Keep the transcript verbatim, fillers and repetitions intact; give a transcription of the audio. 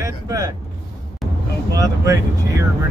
Heading back. Oh, by the way, did you hear we're